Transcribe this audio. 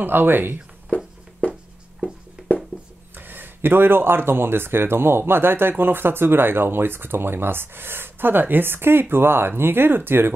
Away。いろいろあると思うんですけれども、まあ大体この2つぐらいが思いつくと思います。ただ、escape は逃げるっていうより